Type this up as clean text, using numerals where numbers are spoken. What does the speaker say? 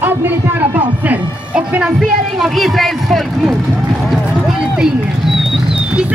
Av militära baser och finansiering av Israels folkmord på palestinier.